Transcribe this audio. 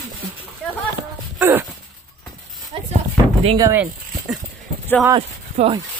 It didn't go in. So hard. Fine.